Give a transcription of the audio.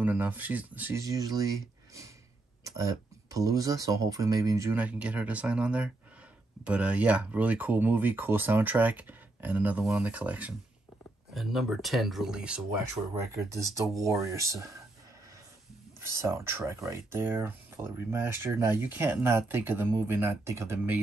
Enough. She's usually at Palooza, so hopefully maybe in June I can get her to sign on there. But yeah, really cool movie, cool soundtrack, and another one on the collection. And number 10 release of Waxwork Records is The Warriors soundtrack right there, fully remastered. Now you can't not think of the movie, not think of the